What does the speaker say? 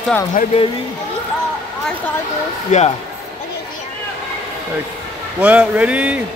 Time. Hey, baby. Are these all our goggles? Yeah. Okay, here. Like, what? Ready?